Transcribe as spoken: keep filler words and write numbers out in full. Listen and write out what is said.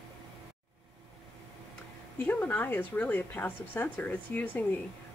The human eye is really a passive sensor. It's using the